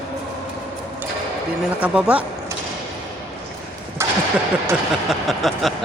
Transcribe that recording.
Di na nakababa.